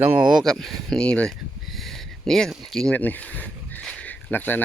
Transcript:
ต้องเอาออกครับนี่เลย เนี่ยกิ่งแบบนี้ ลักษณะ